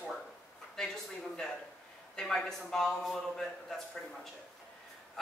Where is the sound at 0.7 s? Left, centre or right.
Centre.